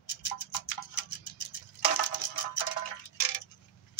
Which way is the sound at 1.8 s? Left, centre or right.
Left.